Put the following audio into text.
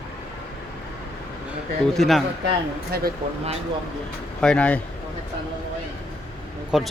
ดูที่นั่ง จ้างให้ไปขนไม้รวมอยู่ ภายใน เขาให้ตันละ100 คอนโซ